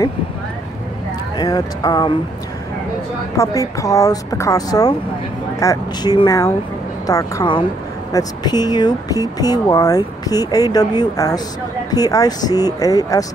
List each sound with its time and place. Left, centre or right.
1.4 s speech: centre
3.3 s speech: centre